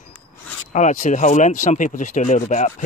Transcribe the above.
I like to see the whole length. Some people just do a little bit up